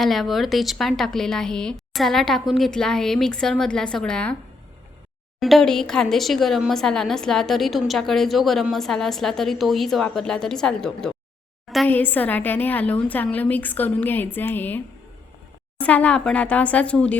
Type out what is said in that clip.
आल्यावर तेजपान टाकलेला आहे. मसाला टाकून घेतला आहे मिक्सरमधला सगळा. मंडळी, खानदेशी गरम मसाला नसला तरी तुमच्याकडे जो गरम मसाला असला तरी तोही वापरला तरी चालतो. आता हे सराट्याने हलवून चांगलं मिक्स करून घ्यायचे आहे. मसाला आपण आता असाच होऊ.